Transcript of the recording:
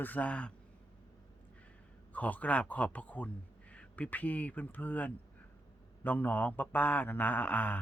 ทราบ ขอกราบขอบพระคุณ พี่ๆ เพื่อนๆ น้องๆ ป้าๆน้าๆอา